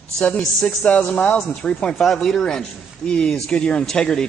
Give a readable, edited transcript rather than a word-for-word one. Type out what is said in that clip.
76,000 miles and 3.5 liter engine. These Goodyear Integrity